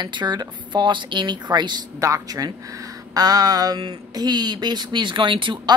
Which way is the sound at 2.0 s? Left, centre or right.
Right.